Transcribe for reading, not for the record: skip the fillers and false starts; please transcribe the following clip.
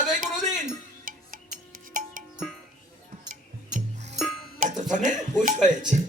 যায় কোনোদিন? এতক্ষণে হুশ হয়েছে।